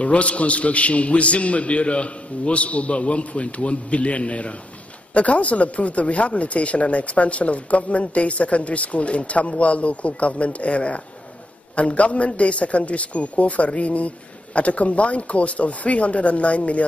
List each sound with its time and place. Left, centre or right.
0.0 s speech: left